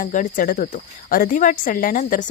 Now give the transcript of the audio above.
गड चढत होतो. अर्धी वाट चढल्यानंतर.